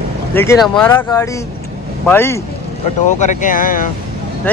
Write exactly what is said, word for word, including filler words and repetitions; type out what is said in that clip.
लेकिन हमारा गाड़ी भाई तो टो करके आए हैं।